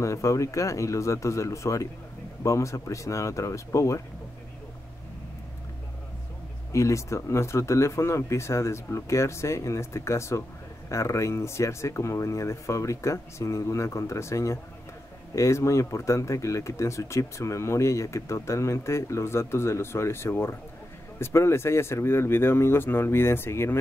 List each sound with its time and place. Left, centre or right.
0.0 s speech: left
6.7 s speech: left